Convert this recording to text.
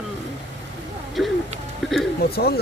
Một số.